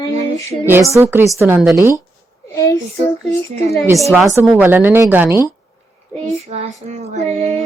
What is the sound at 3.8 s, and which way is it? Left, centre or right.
Speech, centre.